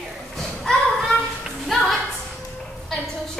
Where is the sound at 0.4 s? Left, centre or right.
Centre.